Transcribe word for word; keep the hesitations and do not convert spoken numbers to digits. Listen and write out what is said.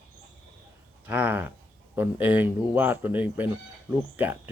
ถ้าตนเองรู้ว่าตนเองเป็นลูกแกะ